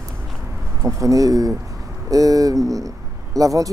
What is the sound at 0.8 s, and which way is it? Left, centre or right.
Speech, right.